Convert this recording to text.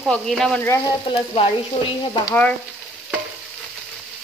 फॉगीना बन रहा है, प्लस बारिश हो रही है बाहर।